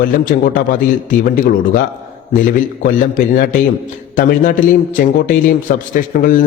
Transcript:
കൊല്ലം ചെങ്കോട്ട പാതയിൽ തീവണ്ടികൾ ഓടുക. നിലവിൽ കൊല്ലം പെരിനാട്ടെയും തമിഴ്നാട്ടിലെയും ചെങ്കോട്ടയിലെയും സബ് സ്റ്റേഷനുകളിൽ.